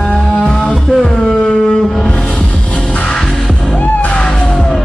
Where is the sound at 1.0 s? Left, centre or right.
Centre.